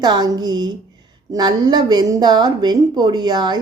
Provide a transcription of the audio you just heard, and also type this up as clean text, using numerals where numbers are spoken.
தாங்கி நல்ல வெந்தார் வெண்பொடியாய்.